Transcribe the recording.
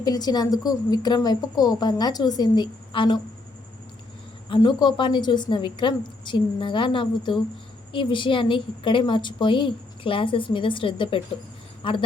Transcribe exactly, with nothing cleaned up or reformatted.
పిలిచినందుకు విక్రమ్ వైపు కోపంగా చూసింది అను. అను కోపాన్ని చూసిన విక్రమ్ చిన్నగా నవ్వుతూ, ఈ విషయాన్ని ఇక్కడే మర్చిపోయి క్లాసెస్ మీద శ్రద్ధ పెట్టు. అర్థం.